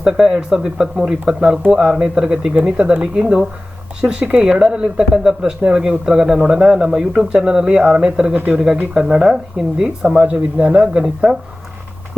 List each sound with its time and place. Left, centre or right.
0.0 s speech: centre